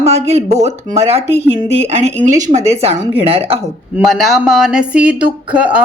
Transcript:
मागील बोध मराठी, हिंदी आणि इंग्लिशमध्ये जाणून घेणार आहोत. मना मानसी दुःख.